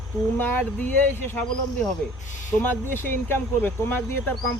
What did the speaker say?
তোমার দিয়ে সে স্বাবলম্বী হবে, তোমার দিয়ে সে ইনকাম করবে, তোমার দিয়ে তার।